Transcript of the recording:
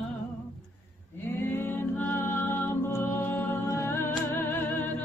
In humble.